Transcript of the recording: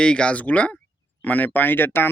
এই গাছগুলা মানে পানিটা টান।